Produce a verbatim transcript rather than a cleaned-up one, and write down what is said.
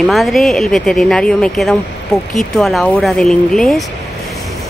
Madre, el veterinario me queda un poquito a la hora del inglés.